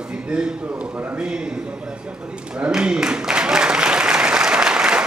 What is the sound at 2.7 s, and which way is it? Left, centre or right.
Applause, centre.